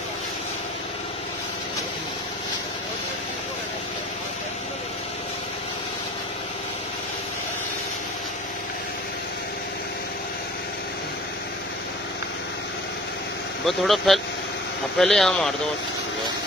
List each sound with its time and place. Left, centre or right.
13.7 s speech: centre